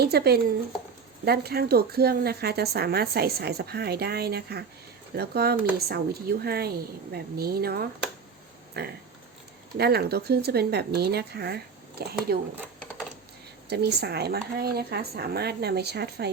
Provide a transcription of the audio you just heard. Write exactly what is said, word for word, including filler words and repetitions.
นี่จะเป็น ด้านข้างตัวเครื่องนะคะ จะสามารถใส่สายสะพายได้นะคะ แล้วก็มีเสาวิทยุให้แบบนี้เนาะ อ่ะ ด้านหลังตัวเครื่องจะเป็นแบบนี้นะคะ แกะให้ดู จะมีสายมาให้นะคะ สามารถนำไปชาร์จไฟ